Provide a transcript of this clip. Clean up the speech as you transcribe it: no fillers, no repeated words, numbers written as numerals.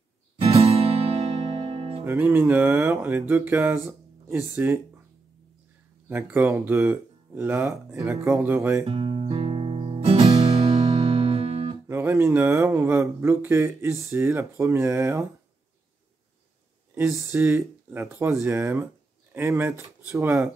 Le mi mineur, les deux cases ici, la corde La et la corde Ré. Le Ré mineur, on va bloquer ici la première, ici la troisième, et mettre sur la